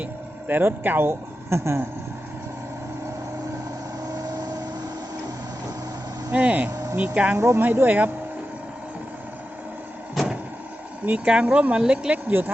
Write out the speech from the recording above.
แต่รถเก่า มีกางร่มให้ด้วยครับ มีกางร่มมันเล็กๆอยู่